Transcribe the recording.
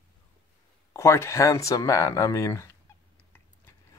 Quite handsome man, I mean.